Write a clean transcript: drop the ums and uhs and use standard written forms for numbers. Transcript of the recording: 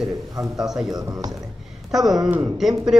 るハンター採用だと思うんですよね。多分、テンプレ。